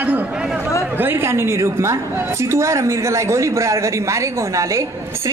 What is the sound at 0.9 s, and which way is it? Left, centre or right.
A woman's voice, right.